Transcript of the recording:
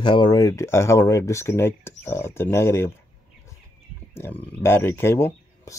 I have already disconnect the negative battery cable.